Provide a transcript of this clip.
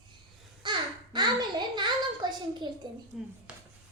ಆಮೇಲೆ ನಾನೊಂದು ಕ್ವಶನ್ ಕೇಳ್ತೀನಿ. ಹ್ಞೂ.